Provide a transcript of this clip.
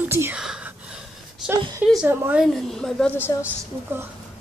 Empty. So it is at mine and my brother's house, Luca.